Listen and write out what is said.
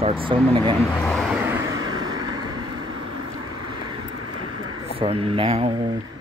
Start filming again. For now.